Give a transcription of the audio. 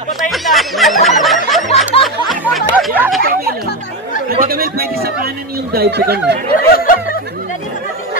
Patay na. Ate Camille, pwede sa kanan yung dive pa ganun.